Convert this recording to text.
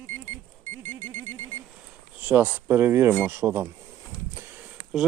Зараз перевіримо, що там.